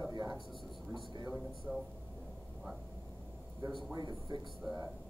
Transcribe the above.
How the axis is rescaling itself? Right. There's a way to fix that.